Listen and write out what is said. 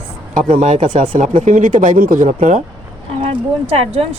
আপনার মায়ের কাছে আছেন। আপনার ফ্যামিলিতে ভাই বোন কজন আপনারা? আমার বোন চারজন।